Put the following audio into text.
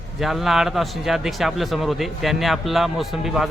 जालना आडत असोसिएशनचे अध्यक्ष आपल्यासमोर होते. त्यांनी आपला मोसंबी बाजार.